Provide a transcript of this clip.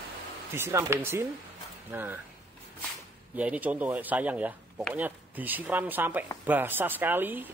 Disiram bensin. Nah, ya ini contoh sayang ya. Pokoknya disiram sampai basah sekali.